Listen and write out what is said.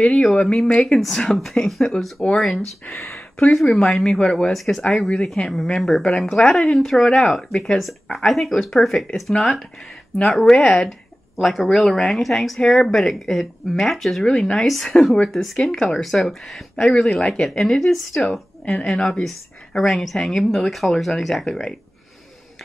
Video of me making something that was orange. Please remind me what it was, because I really can't remember. But I'm glad I didn't throw it out, because I think it was perfect. It's not red like a real orangutan's hair, but it matches really nice with the skin color. So I really like it. And it is still an obvious orangutan, even though the color's not exactly right.